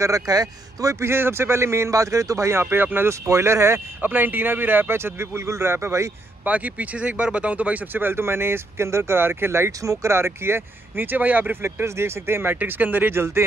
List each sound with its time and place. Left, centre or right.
0.0 s a man's voice: right
0.9 s a man's voice: right
2.6 s speech: right
3.1 s a man's voice: right
4.0 s speech: right
6.4 s speech: right
9.7 s speech: right
10.1 s speech: right
11.6 s speech: right